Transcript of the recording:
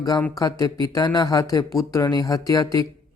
ગામ ખાતે પિતાના હાથે પુત્રની હત્યાથી.